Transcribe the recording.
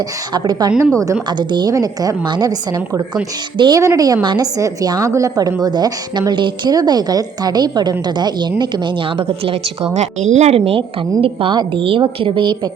அப்படி பண்ணும்போதும் அது தேவனுக்கு மனவிசனம் கொடுக்கும். தேவனுடைய மனசு வியாகுலப்படும் போது நம்மளுடைய கிருபைகள் தடைப்படுன்றதை என்றைக்குமே ஞாபகத்தில் வச்சுக்கோங்க. எல்லாருமே கண்டிப்பாக தேவ கிருபையை பெற்ற.